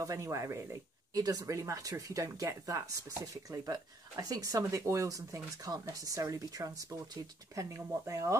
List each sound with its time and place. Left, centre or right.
0.0 s speech: right
1.1 s speech: right